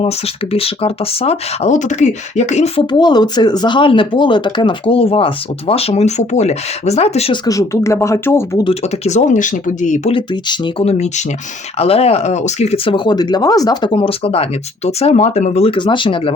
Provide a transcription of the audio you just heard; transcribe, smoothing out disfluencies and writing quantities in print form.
У нас все ж таки більше карта сад, але от такий, як інфополе, оце загальне поле таке навколо вас, от в вашому інфополі. Ви знаєте, що скажу? Тут для багатьох будуть отакі зовнішні події, політичні, економічні. Але оскільки це виходить для вас, да, в такому розкладанні, то це матиме велике значення для